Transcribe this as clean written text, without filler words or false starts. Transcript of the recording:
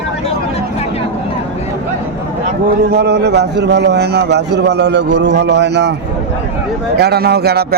গরু ভালো হলে বাছুর ভালো হয় না, বাছুর ভালো হলে গরু ভালো হয় না। এটা না হোক এটা।